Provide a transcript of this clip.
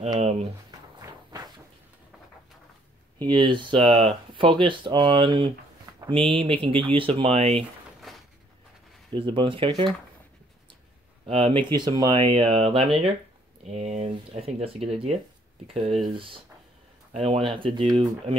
He is focused on me making good use of my... Here's the bonus character. Make use of my laminator, and I think that's a good idea because I don't want to have to do...